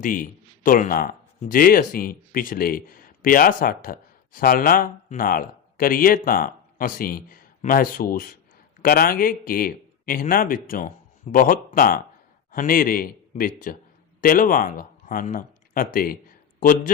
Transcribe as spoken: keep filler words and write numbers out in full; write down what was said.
ਦੀ ਤੁਲਨਾ ਜੇ ਅਸੀਂ ਪਿਛਲੇ ਪੰਜਾਹ ਸੱਠ ਸਾਲਾਂ ਨਾਲ ਕਰੀਏ ਤਾਂ ਅਸੀਂ ਮਹਿਸੂਸ ਕਰਾਂਗੇ ਕਿ ਇਹਨਾਂ ਵਿੱਚੋਂ ਬਹੁਤ ਤਾਂ ਹਨੇਰੇ ਵਿੱਚ ਤਿਲ ਵਾਂਗ ਹਨ ਅਤੇ ਕੁਝ।